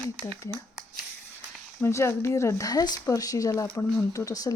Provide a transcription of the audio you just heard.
लिहितात या, म्हणजे अगदी हृदयस्पर्शी ज्याला आपण म्हणतो तसं.